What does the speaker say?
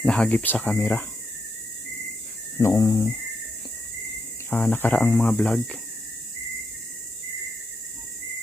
Nahagip sa camera noong nakaraang mga vlog.